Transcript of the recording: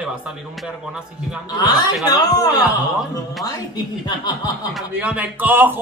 Le va a salir un vergón así gigante y le va a ¡Ay, pegar un no! culiadón. ¡Ay, no! Amiga, me cojo.